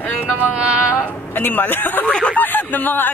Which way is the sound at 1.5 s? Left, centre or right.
Left.